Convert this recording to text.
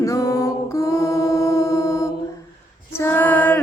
높고. 잘.